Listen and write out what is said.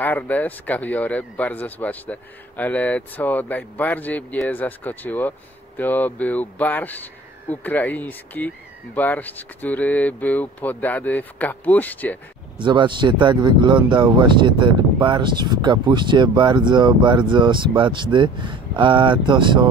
Czarne z kawiorem, bardzo smaczne. Ale co najbardziej mnie zaskoczyło, to był barszcz ukraiński, barszcz, który był podany w kapuście. Zobaczcie, tak wyglądał właśnie ten barszcz w kapuście, bardzo, bardzo smaczny. A to są